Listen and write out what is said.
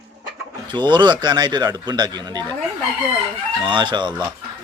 ചോറ് വെക്കാനായിട്ട് ഒരു അടുപ്പുണ്ടാക്കിയിട്ടുണ്ടല്ലേ? മാഷാ അല്ലാ.